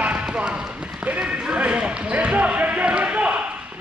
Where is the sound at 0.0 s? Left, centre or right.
Centre.